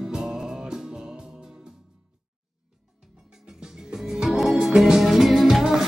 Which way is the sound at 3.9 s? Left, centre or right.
Centre.